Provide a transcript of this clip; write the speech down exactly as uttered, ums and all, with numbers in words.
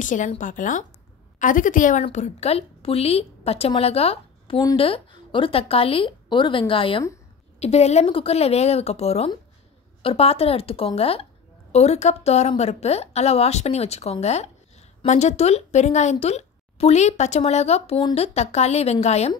செய்யலான்னு பார்க்கலாம். அதுக்கு தேவையான பொருட்கள் புளி, பச்சை மிளகா, பூண்டு, ஒரு தக்காளி, ஒரு வெங்காயம். இப்போ இது எல்லாமே குக்கரில் வேக வைக்க போகிறோம். ஒரு பாத்திரம் எடுத்துக்கோங்க. ஒரு கப் துவரம்பருப்பு நல்லா வாஷ் பண்ணி வச்சுக்கோங்க. மஞ்சத்தூள், பெருங்காயத்தூள், புளி, பச்சை மிளகா, பூண்டு, தக்காளி, வெங்காயம்.